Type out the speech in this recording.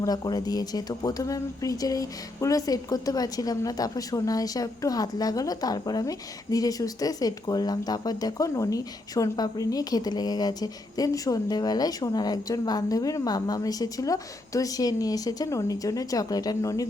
করে দিয়েছে। তো প্রথমে আমি ফ্রিজের এইগুলো সেট করতে পারছিলাম না, তারপর সোনা এসে একটু হাত লাগালো, তারপর আমি ধীরে সুস্থে সেট করলাম। তারপর দেখো ননি সোনপাপড়ি নিয়ে খেতে লেগে গেছে। দেন সন্ধেবেলায় সোনার একজন বান্ধবীর মামাম এসেছিলো, তো সে নিয়ে এসেছে ননির জন্য চকলেট। আর ননি।